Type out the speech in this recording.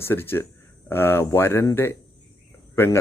അനുസരിച്ച് വരന്റെ പെങ്ങൾ.